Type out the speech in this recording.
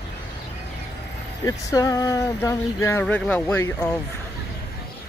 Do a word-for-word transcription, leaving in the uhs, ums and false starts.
It's uh, done in the regular way of.